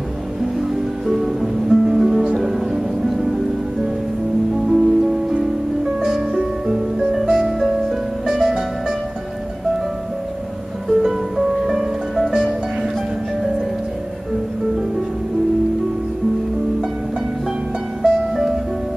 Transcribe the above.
(no speech)